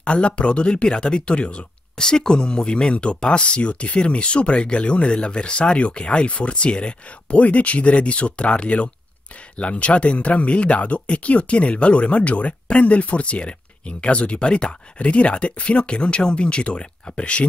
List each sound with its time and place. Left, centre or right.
0.0 s speech: left
2.0 s speech: left
2.9 s speech: left
7.4 s speech: left